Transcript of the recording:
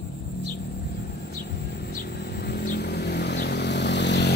(no speech)